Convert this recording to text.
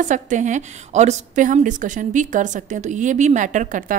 सकते हैं और उस पर हम डिस्कशन भी कर सकते हैं, तो ये भी मैटर करता।